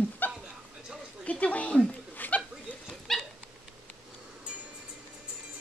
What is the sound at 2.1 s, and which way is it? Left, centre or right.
Chuckle, left.